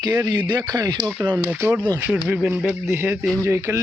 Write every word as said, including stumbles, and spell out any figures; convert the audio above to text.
કેરિયું દેખાય છોકરાઓને તોડ દઉં. સુરભીબેન બેગદી હે, એન્જોય કરી.